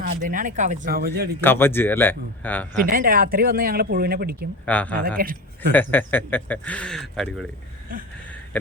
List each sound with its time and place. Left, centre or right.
0.0 s speech: right
1.4 s speech: centre
2.8 s speech: right
4.6 s speech: centre
4.9 s speech: right
5.7 s speech: centre